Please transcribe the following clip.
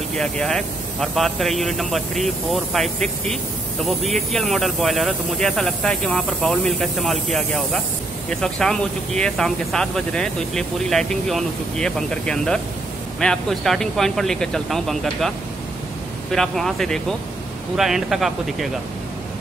किया गया है। और बात करें यूनिट नंबर 3, 4, 5, 6 की, तो वो BHEL model boiler है। तो मुझे ऐसा लगता है कि वहाँ पर बाउल मिल का इस्तेमाल किया गया होगा। इस वक्त शाम हो चुकी है, शाम के 7 बज रहे हैं, तो इसलिए पूरी लाइटिंग भी ऑन हो चुकी है बंकर के अंदर। मैं आपको स्टार्टिंग पॉइंट पर लेकर चलता हूँ बंकर का, फिर आप वहाँ से देखो पूरा एंड तक आपको दिखेगा।